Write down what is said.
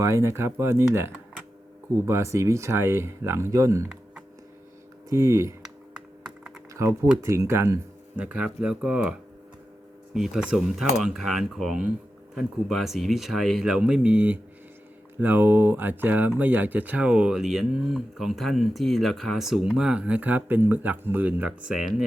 ไว้นะครับว่านี่แหละ ครูบาศรีวิชัยหลังย่น ที่ เขาพูดถึงกันนะครับ แล้วก็ มีผสมเท่าอังคารของท่านครูบาศรีวิชัยเราไม่มี เราอาจจะไม่อยากจะเช่าเหรียญของท่านที่ราคาสูงมากนะครับ เป็นหลักหมื่นหลักแสนเนี่ย